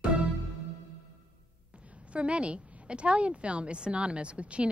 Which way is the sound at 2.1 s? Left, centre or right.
Right.